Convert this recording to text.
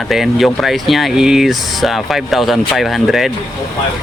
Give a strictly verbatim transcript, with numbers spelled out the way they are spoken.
Natin. Yung price niya is ah, five thousand five hundred.